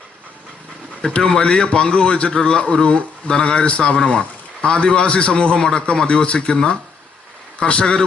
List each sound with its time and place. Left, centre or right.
1.0 s a man's voice: left
3.9 s a man's voice: left